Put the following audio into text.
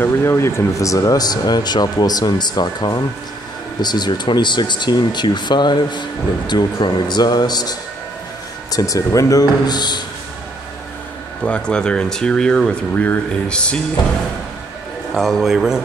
Ontario, you can visit us at shopwilsons.com. This is your 2016 Q5 with dual chrome exhaust, tinted windows, black leather interior with rear AC, alloy rims.